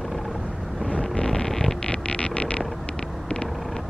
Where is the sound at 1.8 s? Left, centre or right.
Left.